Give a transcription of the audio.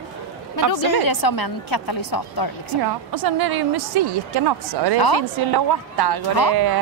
Men då blir det som en katalysator, liksom. Ja. Och sen är det ju musiken också. Det finns ju låtar och det.